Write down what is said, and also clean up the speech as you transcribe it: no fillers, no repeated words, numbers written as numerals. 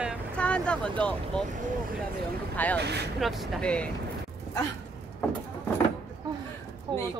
차 한 잔 먼저 먹고 그다음에 연극 봐요, 언니. 그럽시다. 네. 네.